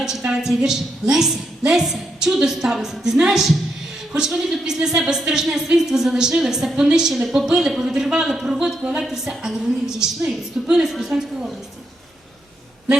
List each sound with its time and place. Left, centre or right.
0.3 s a woman's voice: centre